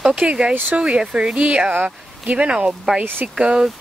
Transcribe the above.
Okay guys, so we have already given our bicycle